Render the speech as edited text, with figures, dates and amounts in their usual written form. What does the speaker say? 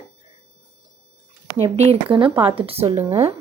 எப்படி இருக்குன்னு பார்த்துட்டு சொல்லுங்கள்.